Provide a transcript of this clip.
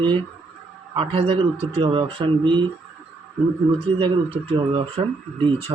28 দাগের উত্তরটি হবে অপশান বি। 29 দাগের উত্তরটি হবে অপশান ডি।